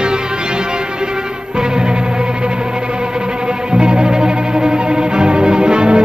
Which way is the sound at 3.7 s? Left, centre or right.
Right.